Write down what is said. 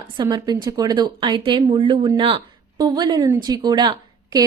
సమర్పించకూడదు. అయితే ముళ్ళు ఉన్న పువ్వుల నుంచి కూడా.